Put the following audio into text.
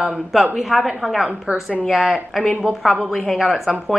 But we haven't hung out in person yet. I mean, we'll probably hang out at some point.